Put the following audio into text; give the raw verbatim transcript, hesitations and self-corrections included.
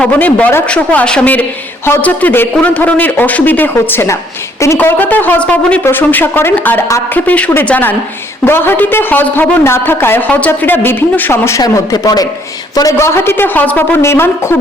ভবনে বরাক সহ আসামের হজযাত্রীদের কোনো ধরনের অসুবিধে হচ্ছে না। তিনি কলকাতার হজ ভবনের প্রশংসা করেন আর আক্ষেপের সুরে জানান, গুয়াহাটিতে হজ ভবন না থাকায় হজযাত্রীরা বিভিন্ন সমস্যার মধ্যে পড়েন। ফলে গুয়াহাটিতে হজ ভবন নির্মাণ খুব।